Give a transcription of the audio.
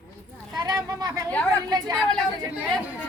సరే అమ్మ, మా పిల్లలు.